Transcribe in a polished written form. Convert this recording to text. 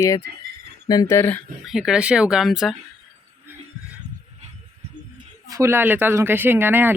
आहेत. नंतर इकडं शेवगा आमचा, फुलं आलेत, अजून काही शेंगा नाही आल्या.